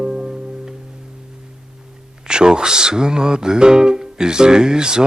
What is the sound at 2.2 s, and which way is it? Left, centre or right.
Music, centre.